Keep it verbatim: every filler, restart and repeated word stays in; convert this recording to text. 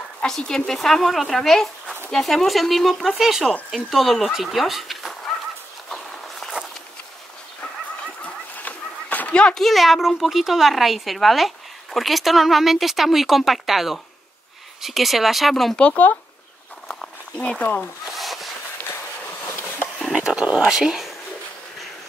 Así que empezamos otra vez y hacemos el mismo proceso en todos los sitios. Yo aquí le abro un poquito las raíces, ¿vale? Porque esto normalmente está muy compactado. Así que se las abro un poco y meto, meto todo así.